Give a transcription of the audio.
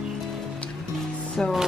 So